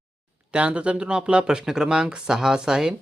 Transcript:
त्यानंतरचा मित्रांनो आपला प्रश्न क्रमांक 6 असा आहे.